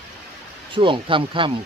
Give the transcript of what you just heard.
ช่วงค่ำๆ